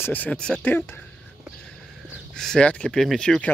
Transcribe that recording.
60 e 70, certo? Que permitiu que